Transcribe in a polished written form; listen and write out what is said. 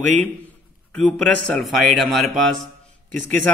गई cuprous sulphide हमारे पास, किसके साथ?